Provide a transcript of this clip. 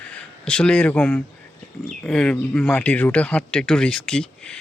আসলে এরকম মাটির রুটে হাঁটতে একটু রিস্কি।